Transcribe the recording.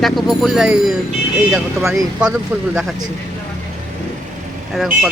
দেখো বকুল, এই দেখো তোমার এই কদম ফুলগুলো দেখাচ্ছি। দেখো।